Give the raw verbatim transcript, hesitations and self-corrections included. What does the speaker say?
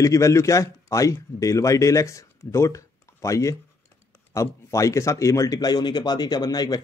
की वैल्यू क्या है, I del by del x dot phi A. अब फाई के साथ ए मल्टीप्लाई होने के बाद ये क्या बनना है, एक।